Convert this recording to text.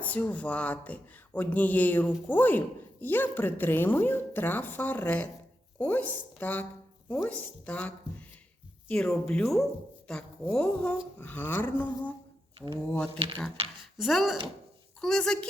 Працювати. Однією рукою я притримую трафарет. Ось так, ось так. І роблю такого гарного котика. Коли закінчу,